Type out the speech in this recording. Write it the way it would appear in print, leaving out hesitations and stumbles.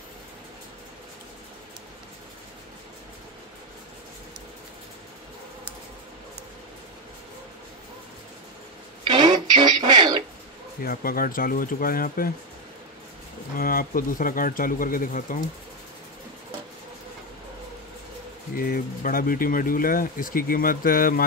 ये आपका कार्ड चालू हो चुका है। यहाँ पे मैं आपको दूसरा कार्ड चालू करके दिखाता हूँ। ये बड़ा बीटी मॉड्यूल है, इसकी कीमत।